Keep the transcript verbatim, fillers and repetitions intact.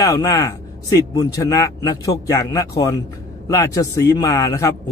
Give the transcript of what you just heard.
ก้าวหน้าสิทธิ์บุญชนะนักชกจากนครราชสีมานะครับ